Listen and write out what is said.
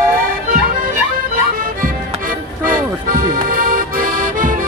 Dolci.